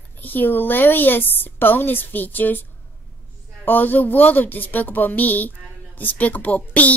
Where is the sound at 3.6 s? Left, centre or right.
Left.